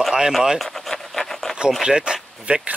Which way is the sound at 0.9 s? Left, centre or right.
Centre.